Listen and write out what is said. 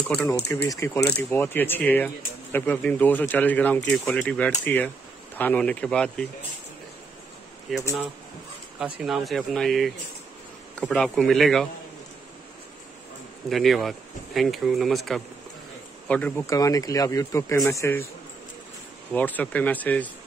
Cotton होके भी इसकी क्वालिटी बहुत ही अच्छी है। लगभग अपनी 240 ग्राम की क्वालिटी बैठती है थान होने के बाद भी। ये अपना काशी नाम से अपना ये कपड़ा आपको मिलेगा। धन्यवाद, thank you, नमस्कार। ऑर्डर बुक करवाने के लिए आप यूट्यूब पे मैसेज, व्हाट्सएप पे मैसेज।